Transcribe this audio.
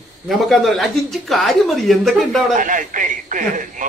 നമുക്കെന്താ പറയാ, ഇജ്ജ് കാര്യം മതി, എന്തൊക്കെ ഉണ്ട് അവിടെ? അല്ല, ഇക്ക്.